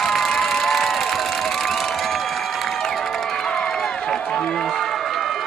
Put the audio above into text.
Continues.